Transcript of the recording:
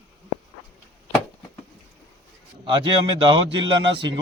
આજે અમે દાહોદ જિલ્લાના સિંગવડ.